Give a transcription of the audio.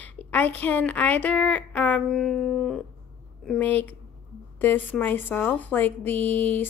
I can either make this myself, like the